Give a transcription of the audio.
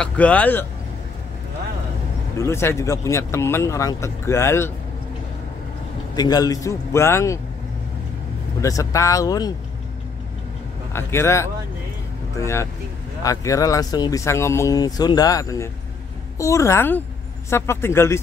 Tegal. Dulu saya juga punya temen orang Tegal, tinggal di Subang udah setahun. Akhirnya katanya, akhirnya langsung bisa ngomong Sunda katanya. Orang saplak tinggal di.